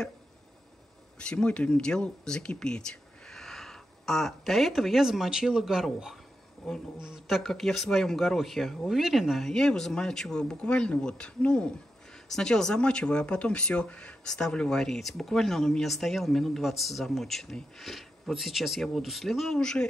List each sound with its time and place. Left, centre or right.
1.2 s speech: centre
7.2 s speech: centre
9.5 s speech: centre